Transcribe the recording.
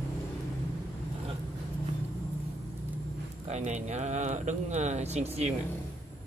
Cây này nó đứng xiên xiên.